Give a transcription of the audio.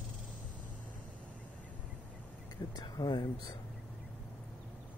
Good times.